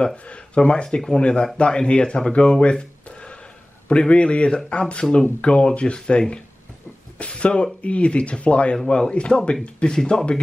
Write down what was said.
So I might stick one of that in here to have a go with. But it really is an absolute gorgeous thing. So easy to fly as well. It's not big. This is not a